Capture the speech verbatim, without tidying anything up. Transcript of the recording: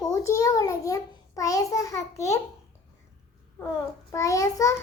ಪೂಜೆಯ ಒಳಗೆ ಪಾಯಸ ಹಾಕಿ, ಪಾಯಸ.